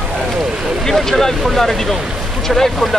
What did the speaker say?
Chi non ce l'ha il collare di gomme? Tu ce l'hai il collare?